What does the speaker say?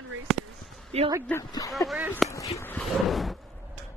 Racist. You're like the Bro, where is he?